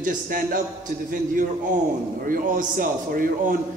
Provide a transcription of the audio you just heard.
Just stand up to defend your own or your own self or your own.